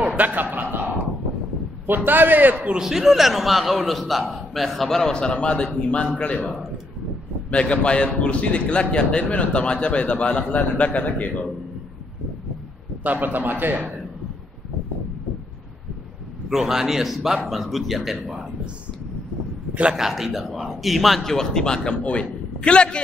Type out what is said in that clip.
ډکه پرته، خو تا وې آیت کرسي لوله، نو ما هغه ولوسته، مې خبره ورسره ما د ایمان کړې وه. مې که په آیت کرسي دې کلک یقین وي نو تماچه به یې د بالښت لاندې ډکه نه کېږو، تا په تماچه یقین. روحاني اسباب مضبوط یقین غواړي، بس کلک عقیده غواړي. ایمان چې وختي ما کم اوې کلک.